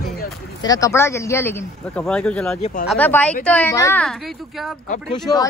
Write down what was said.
तेरा कपड़ा जल गया लेकिन। मैं कपड़ा क्यों जला दिया पागल? अबे बाइक तो है ना। बच गई तो क्या अब खुश हो?